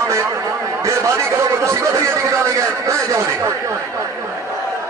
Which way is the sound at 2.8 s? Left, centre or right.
Right.